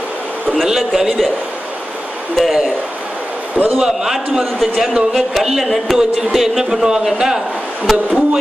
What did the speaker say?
ஒரு நல்ல கவிதை. இந்த பொதுவா மாற்று மதத்தை சேர்ந்தவங்க கல்லை நட்டு வச்சுக்கிட்டு என்ன பண்ணுவாங்கன்னா, இந்த பூவை